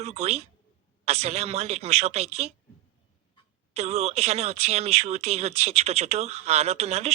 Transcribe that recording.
শুরু করি। আসসালামু আলাইকুম সবাইকে। তো এখানে হচ্ছে আমি শুরুতেই হচ্ছে ছোট ছোট নতুন আলু।